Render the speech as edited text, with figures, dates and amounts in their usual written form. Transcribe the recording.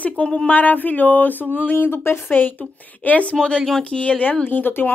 Esse combo maravilhoso, lindo, perfeito. Esse modelinho aqui, ele é lindo. Eu tenho uma